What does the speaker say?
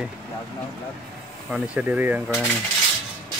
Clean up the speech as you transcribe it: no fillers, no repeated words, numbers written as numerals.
Ano siya diri ang kan.